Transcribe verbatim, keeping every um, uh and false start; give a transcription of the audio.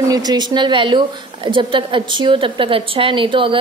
Nutritional value जब तक अच्छी हो तब तक अच्छा है, नहीं तो अगर।